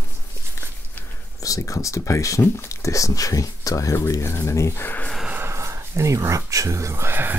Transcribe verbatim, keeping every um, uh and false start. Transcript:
Obviously constipation, dysentery, diarrhea, and any any ruptures or